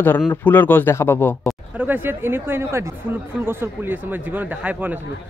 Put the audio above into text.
ধৰণৰ ফুলৰ গছ দেখা পাব। আৰু গাইছ, ইয়াত এনেকুৱা এনেকুৱা ফুল গছৰ পুলি আছে, মই জীৱনত দেখাই পোৱা নাছিলোঁ।